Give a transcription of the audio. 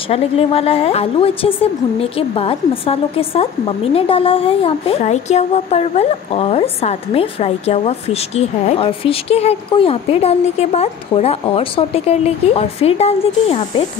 अच्छा लगने वाला है। आलू अच्छे से भुनने के बाद मसालों के साथ मम्मी ने डाला है यहाँ पे फ्राई किया हुआ परवल और साथ में फ्राई किया हुआ फिश की हेड। और फिश के हेड को यहाँ पे डालने के बाद थोड़ा और सौटे कर लेगी और फिर डाल देगी यहाँ पे।